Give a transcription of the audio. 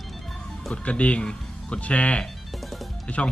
กดกระดิ่ง กดแชร์ ให้ช่อง